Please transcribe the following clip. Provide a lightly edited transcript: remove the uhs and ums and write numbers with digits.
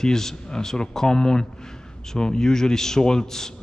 Is sort of common, so usually salts.